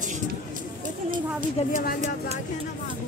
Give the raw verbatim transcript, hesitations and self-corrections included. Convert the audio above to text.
कुछ नहीं भाभी, जलिया वाले बाग है ना वहाँ।